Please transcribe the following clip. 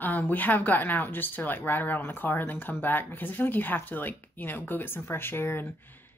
We have gotten out just to like ride around in the car and then come back because I feel like you have to like, you know, go get some fresh air and